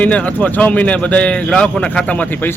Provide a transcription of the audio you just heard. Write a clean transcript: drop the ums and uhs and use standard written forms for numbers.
મહિને અથવા 6 મહિને બધા ગ્રાહકોના ખાતામાંથી પૈસા.